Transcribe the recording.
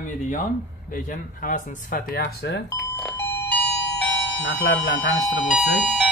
Lekin hammasini sifati yaxshi. Narxlar bilan tanishtirib o'tsak.